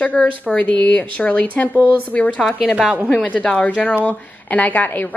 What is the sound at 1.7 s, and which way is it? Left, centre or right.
Speech, right.